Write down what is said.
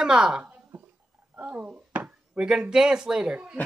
Grandma. Oh. We're gonna dance later.